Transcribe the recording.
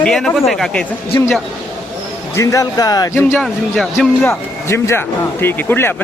बियाणं कोणतं आहे काकायचं? जिमजा. जिंजाल का? जिमजा, जिमजा, जिमजा. जिमजा. ठीक आहे. कुठले आपण?